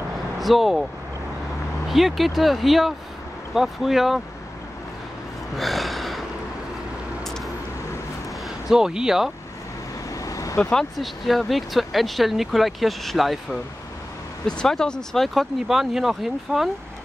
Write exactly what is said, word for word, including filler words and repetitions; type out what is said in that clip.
So, hier geht, hier war früher. So, hier befand sich der Weg zur Endstelle Nikolaikirche Schleife. Bis zweitausendzwei konnten die Bahnen hier noch hinfahren.